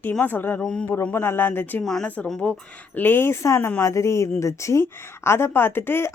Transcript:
சத்தியமாக சொல்கிறேன், ரொம்ப ரொம்ப நல்லா இருந்துச்சு. மனசு ரொம்ப லேசான மாதிரி இருந்துச்சு. அதை பார்த்துட்டு.